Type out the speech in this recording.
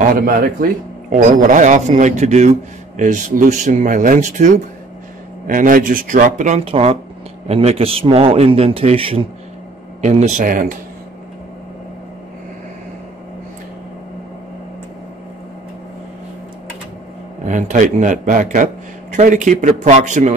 Automatically. Or what I often like to do is loosen my lens tube and I just drop it on top and make a small indentation in the sand. And tighten that back up. Try to keep it approximately